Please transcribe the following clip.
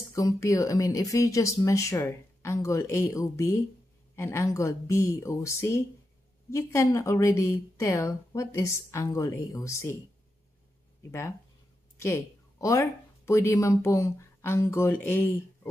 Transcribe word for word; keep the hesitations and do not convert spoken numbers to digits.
Compute, I mean, if you just measure angle A O B and angle B O C, you can already tell what is angle A O C. Diba? Okay. Or, pwede man pong angle A